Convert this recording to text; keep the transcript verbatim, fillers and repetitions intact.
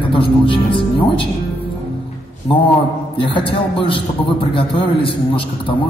Тоже получается не очень. Но я хотел бы, чтобы вы приготовились немножко к тому,